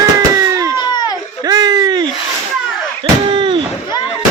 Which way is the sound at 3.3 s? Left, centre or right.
Right.